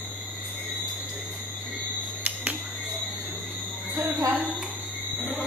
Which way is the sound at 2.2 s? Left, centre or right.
Right.